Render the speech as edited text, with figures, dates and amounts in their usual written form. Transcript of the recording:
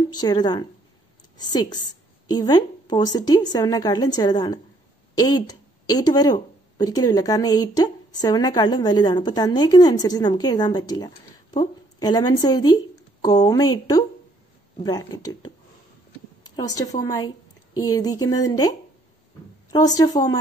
ചെറുതാണ്. 6 ഇവൻ പോസിറ്റീവ് 7നെക്കാട്ടിലും ചെറുതാണ്. 8 8 വരുമോ? ഒരിക്കലുമില്ല, കാരണം 8 7നെക്കാട്ടിലും വലുതാണ്. അപ്പോൾ തന്നേക്കുന്നതനുസരിച്ച് നമുക്ക് എഴുതാൻ പറ്റില്ല. അപ്പോൾ എലമെന്റ്സ് എഴുതി, കോമ ഇട്ടു, ബ്രാക്കറ്റ് ഇട്ടു, റോസ്റ്റർ ഫോമായി. ഈ എഴുതിയിരിക്കുന്നതിന്റെ റോസ്റ്റർ ഫോമായി.